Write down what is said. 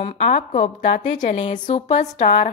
आपको बताते चलें, सुपरस्टार।